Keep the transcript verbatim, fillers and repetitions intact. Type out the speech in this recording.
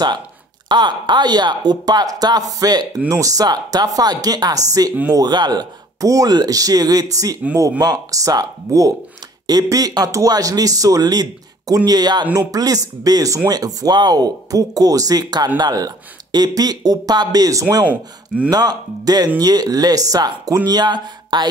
Ah aya ou pa ta fè nou sa, Tafa gen ase moral poul jere ti moman sa bro. Epi antouraj li solid, kounye a nou plis bezwen vwa w pou koze kanal. Epi ou pa bezwen w nan dènye lè sa kounya.